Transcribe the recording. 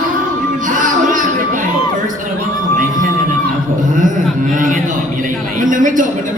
นี่มันบ้ามากเลย ไป first album ของ LYKN แล้วนะครับผม ยังไงต่อมีอะไรอีกไหม มันยังไม่จบมันยัง